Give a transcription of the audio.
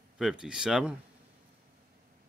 57.